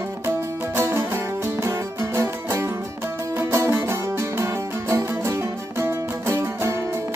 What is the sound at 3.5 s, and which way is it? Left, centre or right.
Music, right.